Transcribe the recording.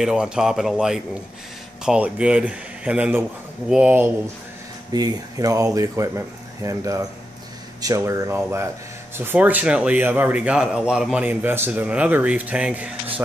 On top and a light and call it good. And then the wall will be, you know, all the equipment and chiller and all that. So fortunately, I've already got a lot of money invested in another reef tank, so